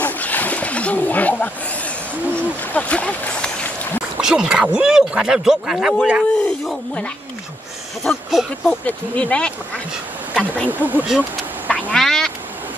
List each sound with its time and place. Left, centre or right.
0.0 s splash: left
4.2 s speech: centre
6.4 s speech: centre
8.0 s speech: centre
8.8 s speech: centre
10.7 s speech: right
11.1 s a sound: centre
11.9 s duck: centre